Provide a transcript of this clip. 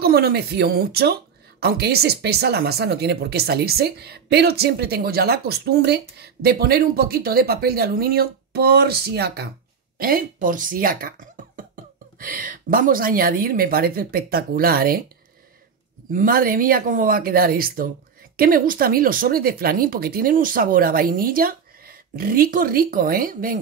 Como no me fío mucho, aunque es espesa la masa, no tiene por qué salirse, pero siempre tengo ya la costumbre de poner un poquito de papel de aluminio por si acá, ¿eh? Por si acá. Vamos a añadir, me parece espectacular, ¿eh? Madre mía, cómo va a quedar esto. Que me gusta a mí los sobres de flanín, porque tienen un sabor a vainilla rico, rico, ¿eh? Venga.